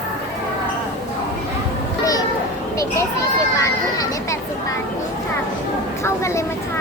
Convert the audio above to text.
เด็กได้ 40 บาทผู้ใหญ่ได้ 80 บาทนี่ค่ะ เข้ากันเลยไหมคะ